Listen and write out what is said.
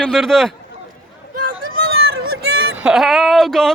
Çıldırdı. Dondurmalar bugün.